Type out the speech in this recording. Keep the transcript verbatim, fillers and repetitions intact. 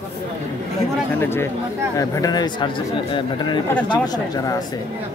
এখানে যে veterinary surgeon, veterinary পশু চিকিৎসক যারা আছে।